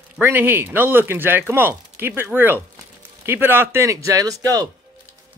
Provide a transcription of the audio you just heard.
Bring the heat. No looking, Jay. Come on. Keep it real. Keep it authentic, Jay. Let's go.